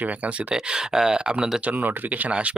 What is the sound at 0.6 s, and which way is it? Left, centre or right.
Speech, centre.